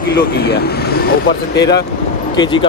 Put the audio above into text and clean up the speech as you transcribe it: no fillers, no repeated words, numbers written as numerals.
Kilo की है, ऊपर से 13 केजी का।